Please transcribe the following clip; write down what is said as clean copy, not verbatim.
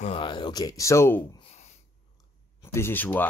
Okay, so this is what.